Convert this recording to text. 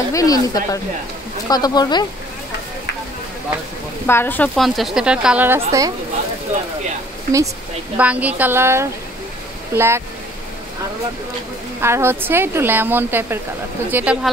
লাগবে নিয়ে নিতে পারবেন। কত পড়বে? 1250। এটার কালার আছে মিক্স বাঙ্গি কালার, ব্ল্যাক আর হচ্ছে একটু লেমন টাইপের কালার। তো যেটা ভালো।